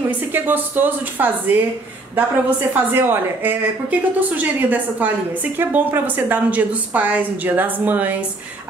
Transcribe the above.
Isso aqui é gostoso de fazer, dá pra você fazer, olha, por que que eu tô sugerindo essa toalhinha? Isso aqui é bom pra você dar no dia dos pais, no dia das mães.